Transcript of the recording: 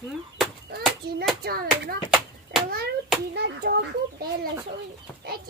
Chỉ nó cho là nó chỉ nó cho bố bé là xong.